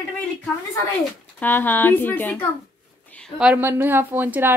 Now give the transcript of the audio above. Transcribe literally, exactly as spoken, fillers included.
में लिखा मैंने सारे। हाँ हाँ ठीक है। और मन्नू यहाँ फोन चला।